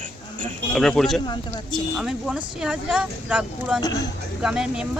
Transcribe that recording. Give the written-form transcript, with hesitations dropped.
আপনার পরিচয়? মানতে পারছি না। আমি বনশ্রী হাজরা, রাগপুর গ্রামের মেম্বার।